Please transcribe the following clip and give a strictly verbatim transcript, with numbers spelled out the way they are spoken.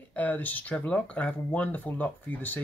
Uh, this is Trevor Locke. I have a wonderful lot for you this evening.